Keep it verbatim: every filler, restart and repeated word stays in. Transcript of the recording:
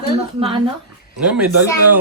Ma- maano? Ngayon, may dal ka.